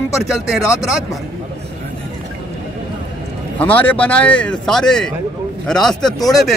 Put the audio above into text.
पर चलते हैं रात रात भर। हमारे बनाए सारे रास्ते तोड़े दे।